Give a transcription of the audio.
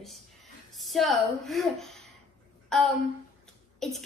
So, it's